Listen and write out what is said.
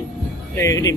Đây cái điểm.